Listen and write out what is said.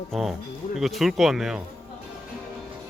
이거 좋을 것 같네요.